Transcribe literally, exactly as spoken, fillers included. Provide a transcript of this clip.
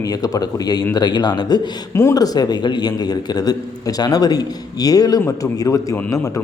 இயக்கப்படக்கூடிய இந்த ரயிலானது மூன்று சேவைகள் இயங்க இருக்கிறது. ஜனவரி ஏழு மற்றும் இருபத்தி ஒன்று மற்றும்.